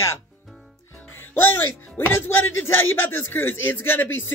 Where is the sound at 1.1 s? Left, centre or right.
Left.